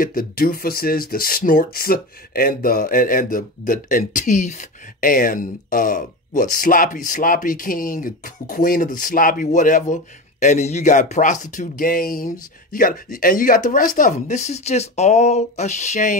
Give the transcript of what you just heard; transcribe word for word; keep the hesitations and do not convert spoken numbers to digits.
Get the doofuses, the snorts, and the and, and the, the and teeth and uh what sloppy sloppy king, queen of the sloppy whatever. And then you got prostitute games. You got and you got the rest of them. This is just all a shame.